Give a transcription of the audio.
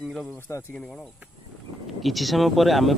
ବ୍ୟବସ୍ଥା ଅଛି କେମିତି କ'ଣ? କିଛି ସମୟ ପରେ ଆମେ।